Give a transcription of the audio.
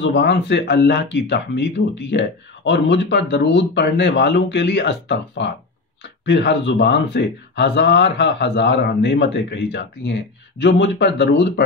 ज़ुबान से अल्लाह की तहमीद होती है और मुझ पर दरूद पढ़ने वालों के लिए इस्तिग़फ़ार। फिर हर ज़ुबान से हज़ार हज़ार नेमतें कही जाती हैं। जो मुझ पर दरूद।